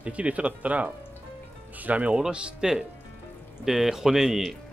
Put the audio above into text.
できる人だったらヒラメをおろして、で骨に。